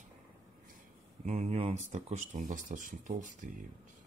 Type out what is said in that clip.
Но нюанс такой, что он достаточно толстый. И вот.